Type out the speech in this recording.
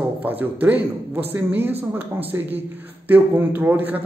Fazer o treino, você mesmo vai conseguir ter o controle cada